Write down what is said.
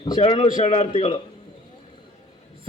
ಶರಣು ಶರಣಾರ್ಥಿಗಳು.